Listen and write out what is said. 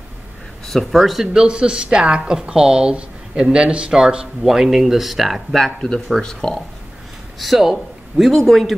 So first it builds a stack of calls, and then it starts winding the stack back to the first call. So we will going to